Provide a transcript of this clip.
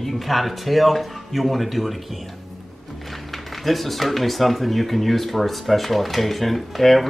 You can kind of tell you'll want to do it again. This is certainly something you can use for a special occasion.